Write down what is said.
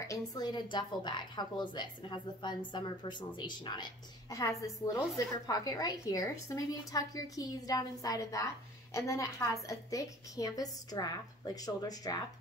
Insulated duffel bag. How cool is this? And it has the fun summer personalization on it. It has this little zipper pocket right here, so maybe you tuck your keys down inside of that. And then it has a thick canvas strap, like shoulder strap.